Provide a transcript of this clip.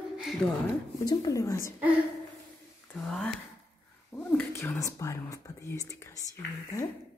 Да, будем поливать? Да. Вон какие у нас пальмы в подъезде красивые, да?